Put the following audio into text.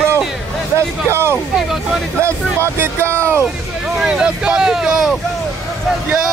Bro, let's go. Let's fucking go. Let's fucking go. Yeah.